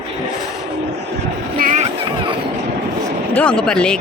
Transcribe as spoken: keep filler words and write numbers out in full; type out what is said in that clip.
இதோ அங்கே பாரு, லேக்.